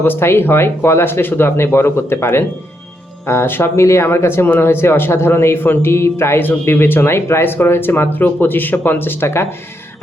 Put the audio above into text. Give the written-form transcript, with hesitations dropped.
অবস্থায় হয়, কল আসলে শুধু আপনি বড় করতে পারেন। সব মিলিয়ে আমার কাছে মনে হয়েছে অসাধারণ এই ফোনটি প্রাইস বিবেচনায়। প্রাইস করা হয়েছে মাত্র 2550 টাকা।